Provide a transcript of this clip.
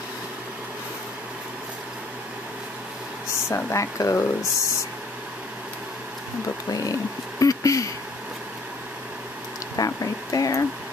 So that goes probably about right there.